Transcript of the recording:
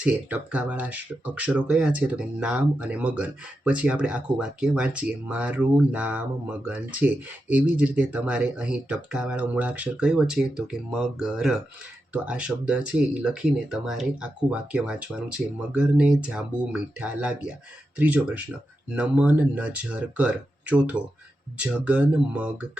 છે. ટપકાવાળા અક્ષરો કયા છે? તો કે નામ અને મગન. પછી આપણે આખું વાક્ય વાંચીએ, મારું નામ મગન છે. એવી જ રીતે તમારે અહીં ટપકાવાળો મૂળાક્ષર કયો છે? તો કે મગર. તો આ શબ્દ છે એ લખીને તમારે આખું વાક્ય વાંચવાનું છે, મગરને જાંબુ મીઠા લાગ્યા. ત્રીજો પ્રશ્ન, નમન નજર કર. ચોથો, જગન મગ.